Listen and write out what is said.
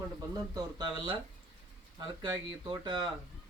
ಬಂದಂಥವ್ರು ತಾವೆಲ್ಲ. ಅದಕ್ಕಾಗಿ ತೋಟ.